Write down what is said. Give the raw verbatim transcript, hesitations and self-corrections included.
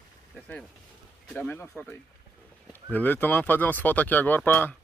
Essa aí, ó. Tirar menos uma foto aí. Beleza? Então vamos fazer umas fotos aqui agora pra